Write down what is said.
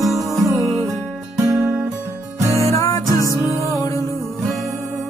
तेरा जिस्म ओढ़ लूं।